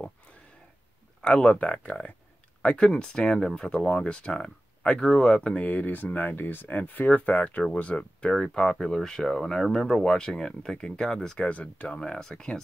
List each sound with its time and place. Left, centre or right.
1.2 s speech: centre
5.6 s speech: left
8.3 s speech: centre
11.4 s speech: left